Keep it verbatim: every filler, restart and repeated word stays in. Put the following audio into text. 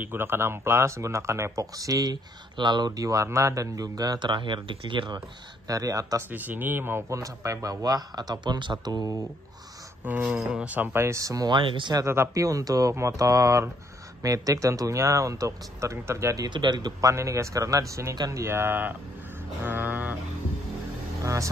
Gunakan amplas, gunakan epoxy, lalu diwarna dan juga terakhir di clear dari atas di sini maupun sampai bawah ataupun satu hmm, sampai semua ya guys ya. Tetapi untuk motor matic tentunya untuk sering terjadi itu dari depan ini guys, karena di sini kan dia eh, eh,